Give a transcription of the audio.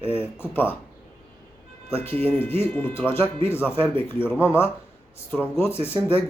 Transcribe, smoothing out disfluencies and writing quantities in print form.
Kupadaki yenilgiyi unutturacak bir zafer bekliyorum ama Strømsgodset'in de